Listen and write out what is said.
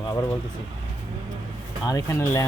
আবার বলতেছি। আর এখানে।